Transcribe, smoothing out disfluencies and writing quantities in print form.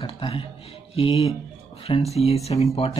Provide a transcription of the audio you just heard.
करता है। ये फ्रेंड्स ये सब इम्पोर्टेंट।